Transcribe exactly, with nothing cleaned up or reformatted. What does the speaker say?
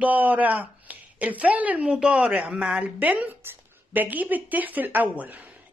المضارع. الفعل المضارع مع البنت بجيب الته في الأول.